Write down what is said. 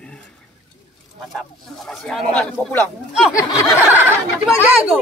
Mantap. Makasih ya. Mau pulang. Cuma jago.